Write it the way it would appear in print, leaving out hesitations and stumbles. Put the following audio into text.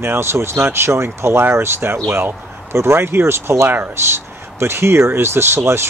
Now, so it's not showing Polaris that well, but right here is Polaris. But here is the Celeste.